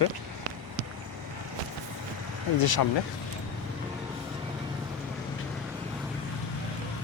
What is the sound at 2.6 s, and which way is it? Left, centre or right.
Speech, left.